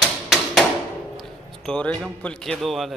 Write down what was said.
اسٹوریج ہم فل کېدو والا.